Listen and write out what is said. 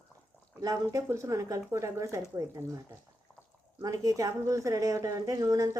ఇలా ఉంటే పులుసు మనం కలుపుకోవడానికి కూడా సరిపోయింది అనమాట. మనకి చేపల పులుసు రెడీ అవ్వటం అంటే నూనె అంతా.